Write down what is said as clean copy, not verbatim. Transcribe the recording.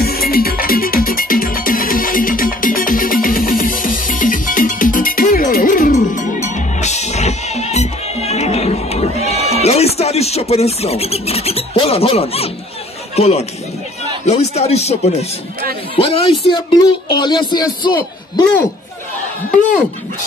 Let me start this stupidness now. Hold on, hold on. Hold on. Let me start this stupidness. When I say blue, all you say is soap. Blue. Blue.